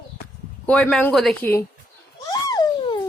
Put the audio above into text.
কই ম্যাঙ্গো দেখি।